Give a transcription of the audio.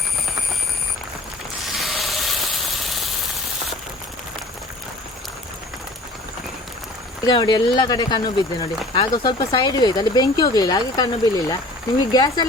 ಈಗ ನೋಡಿ ಎಲ್ಲ ಕಡೆ ಕಣ್ಣು ಬಿದ್ದೆ ನೋಡಿ. ಆಗ ಸ್ವಲ್ಪ ಸೈಡ್ಗೆ ಹೋಯ್ತು, ಅಲ್ಲಿ ಬೆಂಕಿ ಹೋಗ್ಲಿಲ್ಲ, ಹಾಗೆ ಕಣ್ಣು ಬೀಳಲಿಲ್ಲ ನಿಮಗೆ. ಗ್ಯಾಸಲ್ಲಿ.